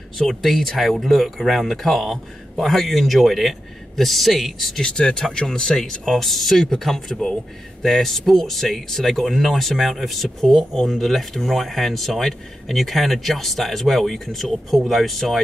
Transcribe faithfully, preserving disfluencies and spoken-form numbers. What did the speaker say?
Sort of detailed look around the car, but I hope you enjoyed it. The seats, just to touch on the seats, are super comfortable. They're sports seats, so they've got a nice amount of support on the left and right hand side, and you can adjust that as well. You can sort of pull those sides.